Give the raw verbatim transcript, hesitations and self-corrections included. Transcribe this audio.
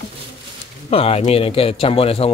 Ay, miren qué chambones son.